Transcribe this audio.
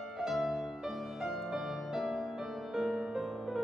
(no speech)